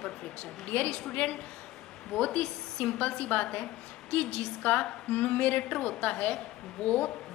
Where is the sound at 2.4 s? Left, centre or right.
Left.